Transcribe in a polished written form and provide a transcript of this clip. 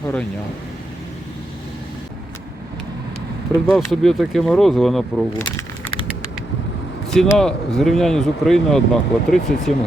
Гораня. Придбав собі таке морозиво на пробу. Ціна в зрівнянні з Україною однакова, 37.